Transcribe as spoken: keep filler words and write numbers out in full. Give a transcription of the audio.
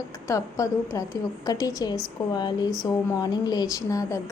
తప్పదు, ప్రతి ఒక్కటి చేసుకోవాలి. సో మార్నింగ్ లేచిన దగ్గర.